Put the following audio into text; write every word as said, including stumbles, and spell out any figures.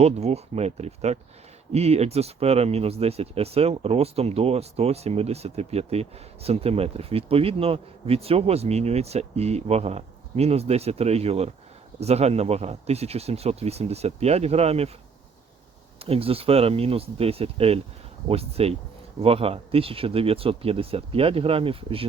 двох метрів. Так? І екзосфера мінус десять S L ростом до ста сімдесяти п'яти сантиметрів. Відповідно, від цього змінюється і вага. Мінус десять Regular, загальна вага тисяча сімсот вісімдесят п'ять грамів. Екзосфера мінус десять L, ось цей, вага тисяча дев'ятсот п'ятдесят п'ять грамів.